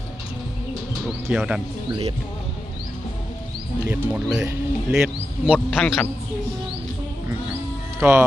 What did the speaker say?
ลูกเกลียวดันเลด เลดหมดเลย เลดหมดทั้งคัน ก็